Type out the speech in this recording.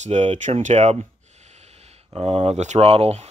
The trim tab, the throttle.